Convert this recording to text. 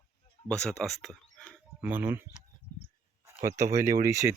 बसत असतं. म्हणून होतं होईल एवढी शेती.